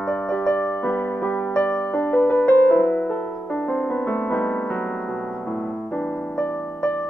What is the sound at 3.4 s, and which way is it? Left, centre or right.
Music, left.